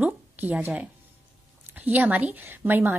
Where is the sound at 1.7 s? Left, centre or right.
Right.